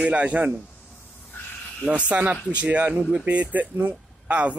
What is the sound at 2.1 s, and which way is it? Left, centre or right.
Speech, right.